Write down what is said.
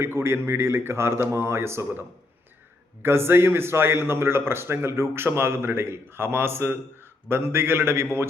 കൂടി എൻ മീഡിയയിലേക്ക് ഹാർദമായ സ്വാഗതം. ഗസയും ഇസ്രായേലും തമ്മിലുള്ള പ്രശ്നങ്ങൾ രൂക്ഷമാകുന്നതിനിടയിൽ ഹമാസ് ബന്ദികളുടെ വിമോചനം.